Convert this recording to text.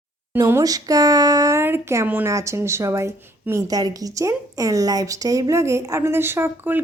নমস্কার, কেমন আছেন সবাই? মিতার kitchen and lifestyle ব্লগে আপনাদের সকল।